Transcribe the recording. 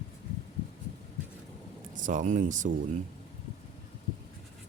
210